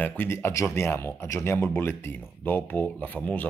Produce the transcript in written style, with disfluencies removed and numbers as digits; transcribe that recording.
Quindi aggiorniamo il bollettino. Dopo la famosa